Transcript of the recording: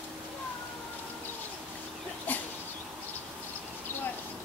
What?